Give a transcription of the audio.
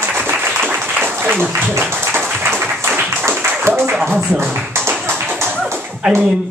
That was awesome. I mean,